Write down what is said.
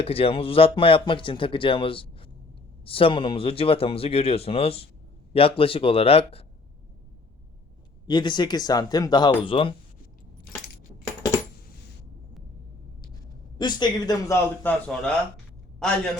Takacağımız, uzatma yapmak için takacağımız samunumuzu, civatamızı görüyorsunuz. Yaklaşık olarak 7-8 santim daha uzun. Üstteki vidamızı aldıktan sonra alyanı